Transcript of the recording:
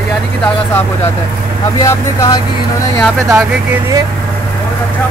यानी कि धागा साफ हो जाता है। अभी आपने कहा कि इन्होंने यहाँ पे धागे के लिए बहुत अच्छा।